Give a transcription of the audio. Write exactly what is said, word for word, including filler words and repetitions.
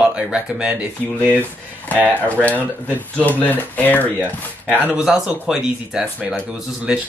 I recommend if you live uh, around the Dublin area. Uh, and it was also quite easy to estimate. Like, it was just literally